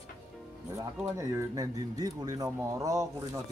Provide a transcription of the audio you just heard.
Lah aku kan ya neng ndi kulino moro, kulino.